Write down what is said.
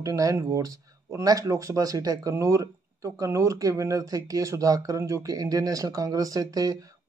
Votes. और next Lok Sabha seat है कन्नूर। तो कन्नूर के विनर थे के सुधाकरन, जो कि इंडियन नेशनल कांग्रेस से थे।